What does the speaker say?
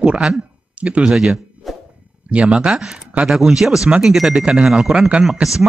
Quran, gitu saja. Ya, maka kata kunci apa? Semakin kita dekat dengan Al-Quran kan, maka